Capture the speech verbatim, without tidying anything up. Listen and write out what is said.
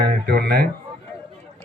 Tournée.